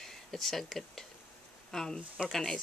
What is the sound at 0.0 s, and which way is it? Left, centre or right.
Speech, centre.